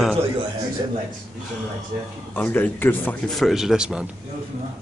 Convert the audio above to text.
I'm getting good fucking footage of this, man.